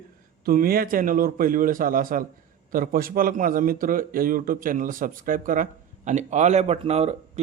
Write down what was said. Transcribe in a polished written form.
तुम्ही या चॅनलवर पहिली वेळेस आला असाल तर पशुपालक माझा मित्र या यूट्यूब चॅनलला सबस्क्राईब करा आणि ऑल या बटनावर.